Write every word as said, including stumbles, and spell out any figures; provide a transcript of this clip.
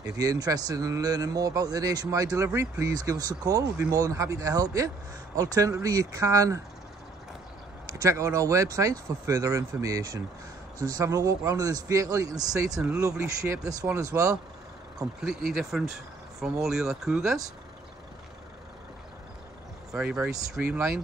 If you're interested in learning more about the nationwide delivery, please give us a call. We'll be more than happy to help you. Alternatively, you can check out our website for further information. So just having a walk around of this vehicle, you can see it's in lovely shape, this one as well. Completely different from all the other Kugas. Very, very streamlined.